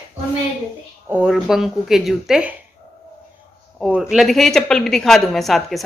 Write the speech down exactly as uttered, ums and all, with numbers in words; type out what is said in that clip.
और मेरे जूते। और बंकू के जूते। और ला दिखाइए, चप्पल भी दिखा दूं मैं साथ के साथ।